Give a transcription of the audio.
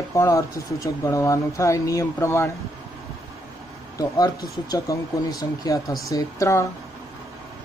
પણ અર્થસૂચક ગણવાનું થાય નિયમ પ્રમાણે, તો અર્થસૂચક અંકોની સંખ્યા થશે 3.